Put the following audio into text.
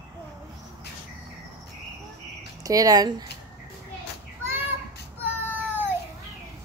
Keran.